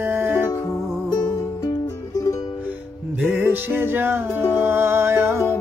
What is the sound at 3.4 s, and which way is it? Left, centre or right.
Music, right.